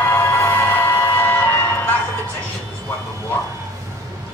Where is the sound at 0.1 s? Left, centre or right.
Left.